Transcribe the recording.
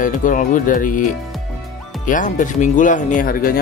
Ini kurang lebih dari ya hampir seminggu lah ini harganya.